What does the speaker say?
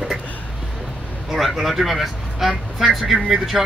All right, well, I'll do my best. Thanks for giving me the chance.